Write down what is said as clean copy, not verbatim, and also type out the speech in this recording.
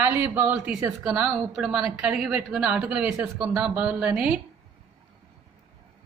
ఖాళీ బౌల్ తీసేసుకున్నాం. ఇప్పుడు మనం కడిగి పెట్టుకున్న అటుకులు వేసేసుకుందాం బౌల్లోని.